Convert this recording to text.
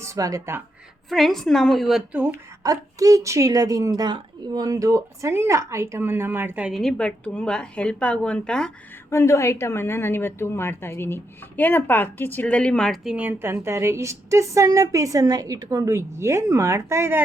ಸ್ವಾಗತ. ಫ್ರೆಂಡ್ಸ್, ನಾವು ಇವತ್ತು ಅಕ್ಕಿ ಚೀಲದಿಂದ ಒಂದು ಸಣ್ಣ ಐಟಮನ್ನು ಮಾಡ್ತಾಯಿದ್ದೀನಿ. ಬಟ್ ತುಂಬ ಹೆಲ್ಪ್ ಆಗುವಂತಹ ಒಂದು ಐಟಮನ್ನು ನಾನಿವತ್ತು ಮಾಡ್ತಾಯಿದ್ದೀನಿ. ಏನಪ್ಪ ಅಕ್ಕಿ ಚೀಲದಲ್ಲಿ ಮಾಡ್ತೀನಿ ಅಂತಂತಾರೆ, ಇಷ್ಟು ಸಣ್ಣ ಪೀಸನ್ನು ಇಟ್ಕೊಂಡು ಏನು ಮಾಡ್ತಾ ಇದ್ದಾರೆ?